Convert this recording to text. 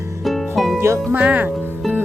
ของเยอะมาก